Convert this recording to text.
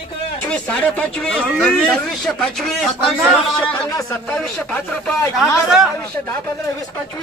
25, 25.5, 2625, 2650, 2705 रुपये, 2710, 15, 20, 25.